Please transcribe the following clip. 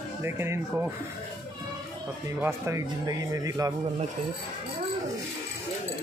लेकिन इनको अपनी वास्तविक ज़िंदगी में भी लागू करना चाहिए।